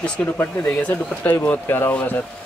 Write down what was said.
इसके दुपट्टे देखिए सर, दुपट्टा भी बहुत प्यारा होगा सर।